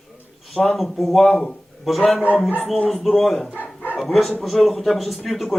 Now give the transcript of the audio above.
Шану, повагу. Бажаємо вам міцного здоров'я, аби ви ще прожили хоча б ще з пів такої.